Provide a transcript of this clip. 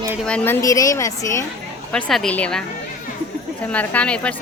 મેલડીમાન મંદિરે આવ્યા છે પ્રસાદી લેવા. તમારા કાનો.